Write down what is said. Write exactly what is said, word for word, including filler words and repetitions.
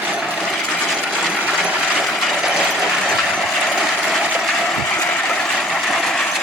(no speech)